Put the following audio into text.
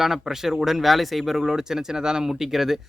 Pressure, உடன் வேலை செய்பவர்களோடு சின்ன சின்னதாக முட்டிக்கிறது.